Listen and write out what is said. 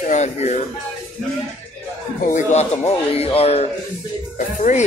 Here, Holy Guacamole, are afraid.